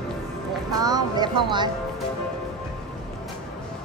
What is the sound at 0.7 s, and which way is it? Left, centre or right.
Speech, centre.